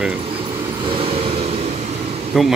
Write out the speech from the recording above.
Don't